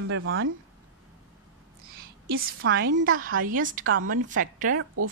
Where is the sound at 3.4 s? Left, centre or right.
Right.